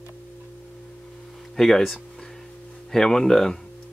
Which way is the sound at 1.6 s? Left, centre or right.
Centre.